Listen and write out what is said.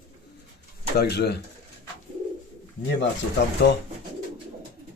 Także nie ma co tamto.